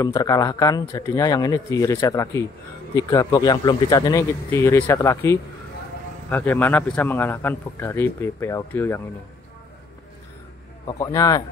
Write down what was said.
Belum terkalahkan, jadinya yang ini di reset lagi. Tiga box yang belum dicat ini di reset lagi, bagaimana bisa mengalahkan box dari BP Audio yang ini. Pokoknya.